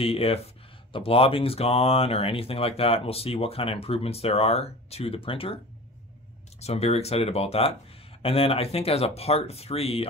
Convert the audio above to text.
If the blobbing's gone or anything like that, and we'll see what kind of improvements there are to the printer. So I'm very excited about that. And then I think as a part three,